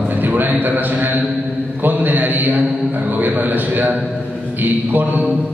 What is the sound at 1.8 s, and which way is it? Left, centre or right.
Mantra, right.